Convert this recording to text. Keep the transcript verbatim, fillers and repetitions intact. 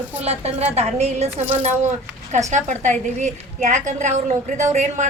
ಅನುಕೂಲ ಅಂತಂದ್ರೆ ಧಾರಣೆ ಇಲ್ಲ ಸಂಬಂಧ ನಾವು ಕಷ್ಟ ಪಡ್ತಾ ಇದ್ದೀವಿ. ಯಾಕಂದ್ರೆ ಅವ್ರು ನೌಕರಿದವ್ರು ಏನು.